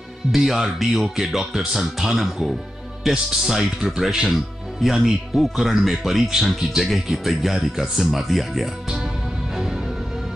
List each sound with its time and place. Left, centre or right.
0.3 s speech: centre